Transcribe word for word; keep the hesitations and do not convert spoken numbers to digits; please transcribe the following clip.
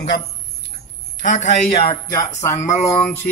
ครับ ถ้าใครอยากจะสั่งมาลองชิม